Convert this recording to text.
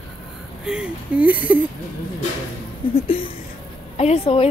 I just always.